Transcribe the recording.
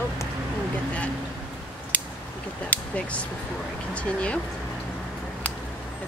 We'll get that fixed before I continue.